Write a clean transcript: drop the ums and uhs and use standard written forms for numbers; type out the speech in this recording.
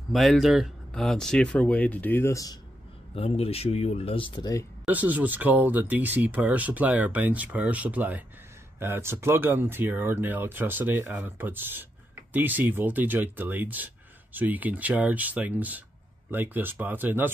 Milder and safer way to do this, and I'm going to show you what it is today. This is what's called a DC power supply or bench power supply. It's a plug-in to your ordinary electricity and it puts DC voltage out the leads so you can charge things like this battery. And that's